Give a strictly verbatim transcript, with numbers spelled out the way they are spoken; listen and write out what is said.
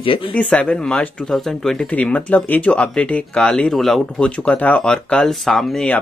Twenty seven March two thousand twenty three, मतलब ये जो अपडेट है कल ही रोल आउट हो चुका था और कल शाम में।